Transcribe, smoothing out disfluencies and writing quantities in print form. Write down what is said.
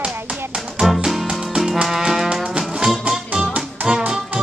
De ayer, ¿no?